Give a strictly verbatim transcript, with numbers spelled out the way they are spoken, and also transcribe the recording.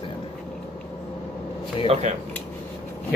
In. So here. Okay.